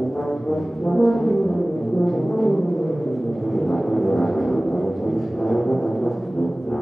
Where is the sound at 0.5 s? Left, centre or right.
Centre.